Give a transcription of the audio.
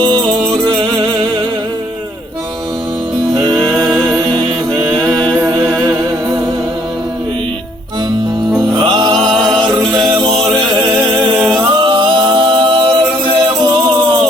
Гей, гей. Гарне море, гарне море.